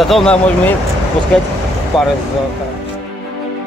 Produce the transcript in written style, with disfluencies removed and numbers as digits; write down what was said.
Потом нам можем пускать пар из.